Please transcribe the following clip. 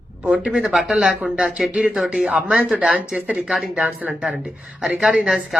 ఒంటి మీద బట్టలు లేకుండా చెడ్డీలతోటి అమ్మాయిలతో డాన్స్ చేస్తే రికార్డింగ్ డాన్సులు అంటారండి. ఆ రికార్డింగ్ డాన్స్.